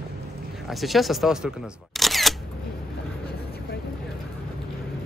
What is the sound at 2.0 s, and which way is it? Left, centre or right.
Single-lens reflex camera, centre.